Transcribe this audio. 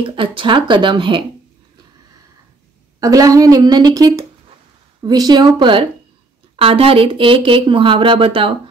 एक अच्छा कदम है। अगला है, निम्नलिखित विषयों पर आधारित एक एक मुहावरा बताओ।